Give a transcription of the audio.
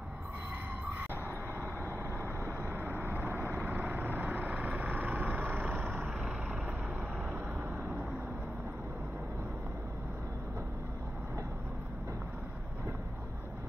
(no speech)